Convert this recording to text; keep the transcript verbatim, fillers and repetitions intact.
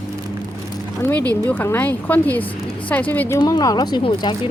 มันมีดินอยู่ข้างใน คนที่ใช้ชีวิตอยู่เมืองนอกเราสิหูจักอยู่.